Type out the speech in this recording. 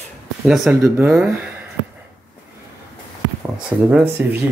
La salle de bain. La salle de bain, c'est vieilli.